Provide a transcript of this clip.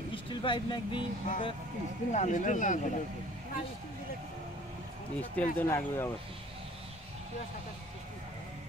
Steel pipe Naqvi. Still তো লাগবে অবশ্যই।